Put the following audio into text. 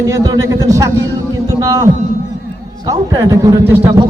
নিয়ন্ত্রণ রেখেছেন শাকিল, কিন্তু না, কাউন্টার অ্যাটাক করার চেষ্টা।